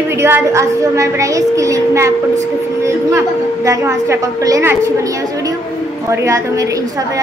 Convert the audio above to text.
Video आज जो मैंने बनाई है इसकी लिंक मैं आपको डिस्क्रिप्शन में दे दूँगा, जाके वहाँ से चेकआउट कर लेना, अच्छी बनी है उस वीडियो। और या तो मेरे इंस्टा पे।